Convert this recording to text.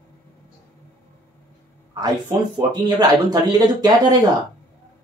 IPhone 14 या फिर iPhone 13 लेगा तो क्या करेगा?